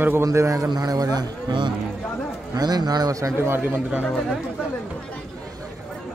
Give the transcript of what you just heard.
मेरे को बंदे में नहाने वाले हैं। हाँ है नहीं, नहाने वाले सेंटी मार दी बंदे नहाने वाले।